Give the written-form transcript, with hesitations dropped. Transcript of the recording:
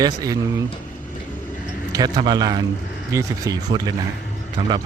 In Catamaran 24 ฟุตเลยนะฮะสำหรับ